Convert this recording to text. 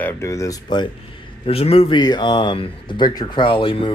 I have to do this, but there's a movie, the Victor Crowley movie.